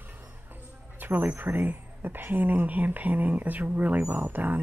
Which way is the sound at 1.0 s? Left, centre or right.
Right.